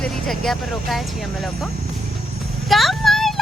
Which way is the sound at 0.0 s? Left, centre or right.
Centre.